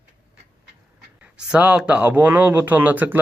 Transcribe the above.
Sağ altta abone ol butonuna tıkla.